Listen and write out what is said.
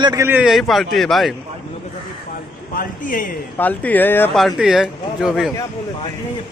के लिए यही पार्टी है भाई, पार्टी है ये, पार्टी है, ये पार्टी है जो भी हो।